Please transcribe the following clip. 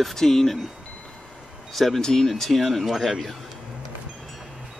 15 and 17 and 10 and what have you.